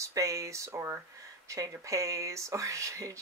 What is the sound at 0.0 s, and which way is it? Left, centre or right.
Speech, right.